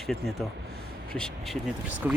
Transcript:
Świetnie to wszystko.